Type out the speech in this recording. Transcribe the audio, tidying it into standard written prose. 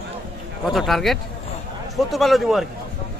কত টার্গেট? 70 পারলে দিব আর কি।